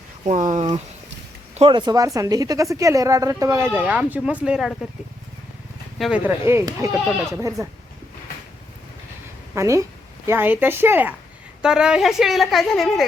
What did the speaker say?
थोडंसं वार सांडले. इथं कसं केलंय राड रट्ट बघायचं आहे. आमची मसलंय राड करते. हे बघ तर, ए हलकट तोंडाच्या बाहेर जा. आणि या आहे त्या शेळ्या. तर ह्या शेळीला काय झालंय माहिती?